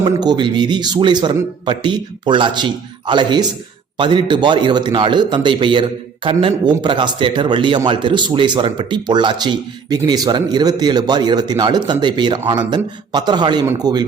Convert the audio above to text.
அம்மன் கோவில் வீதி, சூளேஸ்வரன் பட்டி, பொள்ளாச்சி. அழகேஷ் 18/24, தந்தை பெயர் கண்ணன், ஓம் பிரகாஷ் தேட்டர், வள்ளியம்மாள் தெரு, சூளேஸ்வரன்பட்டி, பொள்ளாச்சி. விக்னேஸ்வரன் 27/24, தந்தை பெயர் ஆனந்தன், பத்திரகாளியம்மன் கோவில்.